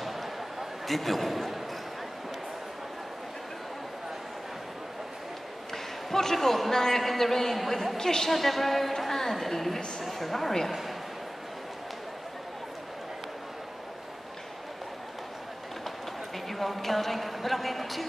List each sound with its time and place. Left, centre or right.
0.0 s a sound: centre
5.7 s a man's voice: centre
8.0 s a woman's voice: centre
8.3 s a woman's voice: centre
16.4 s a woman's voice: centre